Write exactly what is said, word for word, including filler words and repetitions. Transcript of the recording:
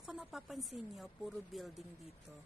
Kung napapansin nyo, puro building dito.